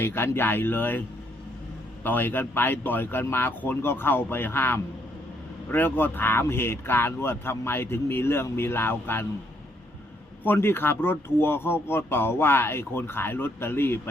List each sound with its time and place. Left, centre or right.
0.0 s speech: left
2.0 s speech: left
10.4 s speech: left